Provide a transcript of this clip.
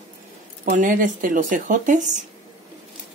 Poner los ejotes.